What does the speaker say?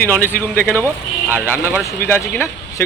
Non AC room দেখে নেবো, আর রান্নাঘরের সুবিধা আছে কিনা।